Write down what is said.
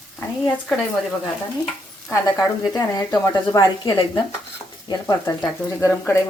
आणि याच कढईमध्ये बघा आता मी कांदा काढून घेते आणि हे टमाटा जो बारीक केला एकदम याला परतायला टाकते. म्हणजे गरम कढई.